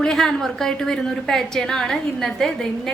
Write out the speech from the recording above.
Hand വർക്കായിട്ട് വരുന്ന ഒരു pattern ആണ് ഇന്നത്തെ.